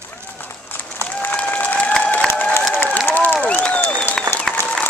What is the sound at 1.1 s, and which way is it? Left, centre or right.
Applause, left.